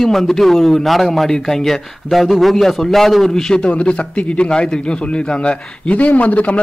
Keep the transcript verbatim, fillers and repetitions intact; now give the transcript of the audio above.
வந்துட்டு ஒரு நாடகம் ஆடி இருக்காங்க. அதாவது ஓவியா சொல்லாத ஒரு விஷயத்த வந்துட்டு சக்தி கிட்டையும் காயத்ரி கிட்டையும் சொல்லியிருக்காங்க. இதையும் வந்துட்டு கமலா.